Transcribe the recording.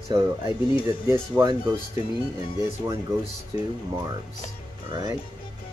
So I believe that this one goes to me and this one goes to Marbs. Alright.